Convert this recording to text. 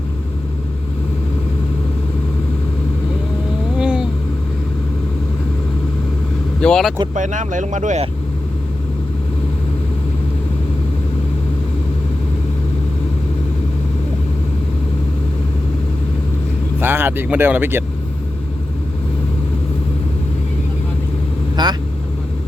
อย่าบอกนะขุดไปน้ำไหลลงมาด้วยอะ สาหัสอีกเหมือนเดิมเหรอพี่เกียรติ ฮะ